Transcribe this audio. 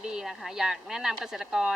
ดีนะคะ อยากแนะนำเกษตรกร